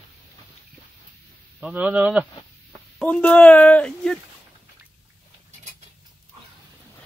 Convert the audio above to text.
나온다, 나온다, 나온다. 안돼! 예.